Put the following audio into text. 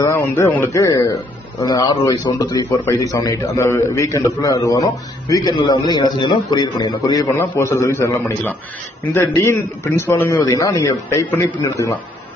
தான் வந்து உங்களுக்கு அந்த order wise 1 2 3 4 5 6 7 8 அந்த வீக்கெண்டு ஃபுல்லாக அது வரும். வீக்கெண்டில் வந்து நீங்கள் என்ன செஞ்சணும், கொரியர் பண்ணிடலாம். கொரியர் பண்ணலாம், போஸ்டல் சர்வீஸ் எல்லாம் பண்ணிக்கலாம். இந்த டீன் பிரின்சிபாலுமே பார்த்தீங்கன்னா நீங்கள் டைப் பண்ணி பிரிண்ட் எடுத்துக்கலாம்.